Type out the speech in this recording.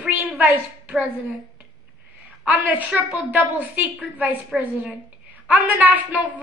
Supreme Vice President. I'm the triple double secret Vice President. I'm the National